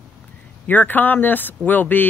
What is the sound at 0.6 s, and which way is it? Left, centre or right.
Speech, left.